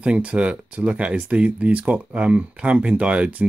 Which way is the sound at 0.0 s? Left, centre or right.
Right.